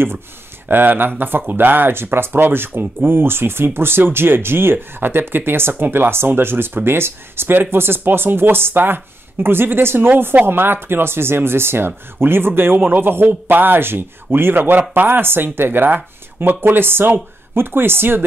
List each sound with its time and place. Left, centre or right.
0.7 s speech: right